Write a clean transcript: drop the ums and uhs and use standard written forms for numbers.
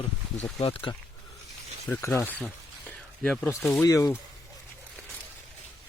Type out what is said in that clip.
Закладка прекрасна. Я просто виявив.